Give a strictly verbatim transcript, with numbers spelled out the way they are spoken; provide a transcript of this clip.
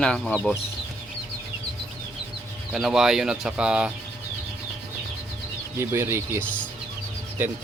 Na mga boss. Kanawayon at saka Biboy Enriquez. ten.